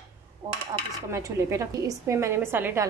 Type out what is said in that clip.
और अब इसको मैं चूल्हे पे रखी। इसमें मैंने मसाले डाल।